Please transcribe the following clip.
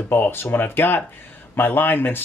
The ball. So when I've got my linemen